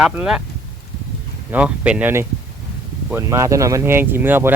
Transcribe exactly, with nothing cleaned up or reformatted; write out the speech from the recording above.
ลับแล้ว เนาะเป็นแนวนี้ ฝนมาจักหน่อยมันแห้งสิเมื่อบ่